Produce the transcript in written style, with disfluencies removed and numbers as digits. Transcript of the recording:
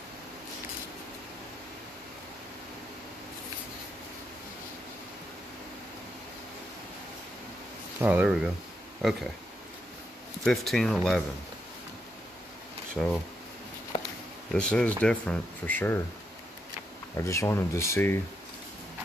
Oh, there we go. Okay. 1511. So this is different for sure. I just wanted to see.